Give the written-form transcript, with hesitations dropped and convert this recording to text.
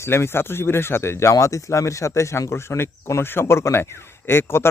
ইসলামী ছাত্র শিবিরের সাথে জামাত ইসলামের সাথে সাংগঠনিক কোনো সম্পর্ক নাই। এ কথা।